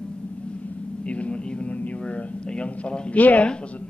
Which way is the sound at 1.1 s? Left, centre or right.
Left.